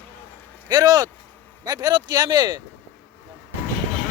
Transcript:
ফেরত ভাই, ফেরত কি আমি?